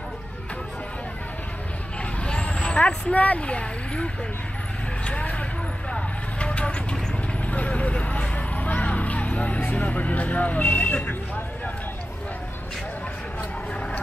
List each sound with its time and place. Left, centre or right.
2.2 s vehicle: left
7.4 s speech: left